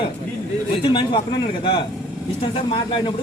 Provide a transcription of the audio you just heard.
వచ్చిన మనిషి ఒక్కడున్నాడు కదా, ఇష్టం సార్ మాట్లాడినప్పుడు.